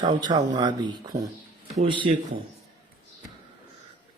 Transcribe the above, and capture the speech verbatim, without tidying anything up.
ခြောက်ခြောက်ငါးသည်ခွန်ကိုးရှစ်ခွန်။